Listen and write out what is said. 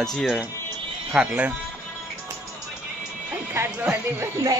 છીએ ખાટલે. ખાટલો.